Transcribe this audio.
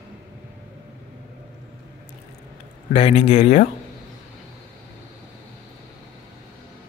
Dining area.